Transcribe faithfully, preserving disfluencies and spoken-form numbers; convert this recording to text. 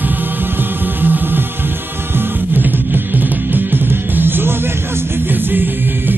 Člověk až nevěří.